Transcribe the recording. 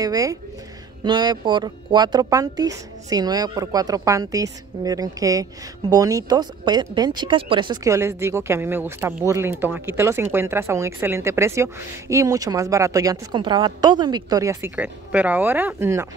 9x4 panties. Sí, 9x4 panties. Miren qué bonitos. Pues, ven, chicas, por eso es que yo les digo que a mí me gusta Burlington. Aquí te los encuentras a un excelente precio y mucho más barato. Yo antes compraba todo en Victoria's Secret, pero ahora no.